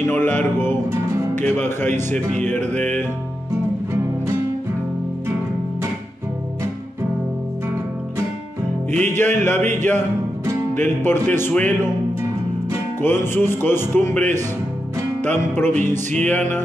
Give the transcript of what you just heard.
Largo que baja y se pierde. Y ya en la villa del Portezuelo, con sus costumbres tan provincianas.